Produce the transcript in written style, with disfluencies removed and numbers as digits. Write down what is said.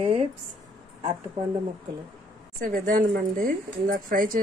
Grapes, అరటిపండు ముక్కలు. విధానం అండి. ఇందాక ఫ్రై.